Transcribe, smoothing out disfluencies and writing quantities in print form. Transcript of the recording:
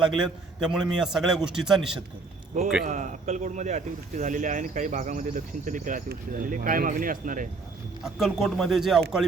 लागलेत. त्यामुळे मी या सगळ्या गोष्टीचा निषेध करतो. भाऊ, अक्कलकोटमध्ये अतिवृष्टी झालेली आहे आणि काही भागामध्ये दक्षिणच्या देखील अतिवृष्टी झालेली आहे. काय मागणी असणार आहे? अक्कलकोटमध्ये जे अवकाळी